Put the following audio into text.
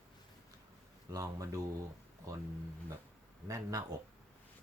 ลองมาดูคนแบบแน่นหน้าอก